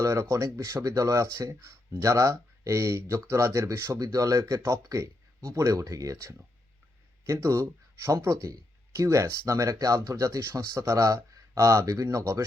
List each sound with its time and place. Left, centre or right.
0.0 s speech: right